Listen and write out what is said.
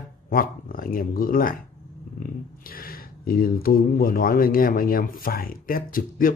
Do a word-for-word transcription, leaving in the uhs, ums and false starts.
hoặc anh em gỡ lại. Thì tôi cũng vừa nói với anh em, anh em phải test trực tiếp.